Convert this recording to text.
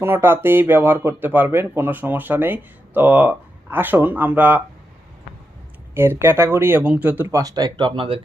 কোনোটাতেই ব্যবহার করতে পারবেন, কোনো সমস্যা নেই। তো আসুন আমরা এর ক্যাটাগরি এবং চতুর্পাশটা একটু আপনাদেরকে।